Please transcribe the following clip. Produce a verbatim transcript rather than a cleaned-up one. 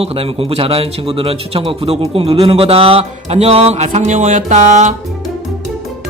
그 다음에 공부 잘하는 친구들은 추천과 구독을 꼭 누르는 거다. 안녕, 아상영어였다.